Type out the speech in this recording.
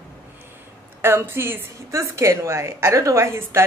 Please, this Ken, why? I don't know why he's standing.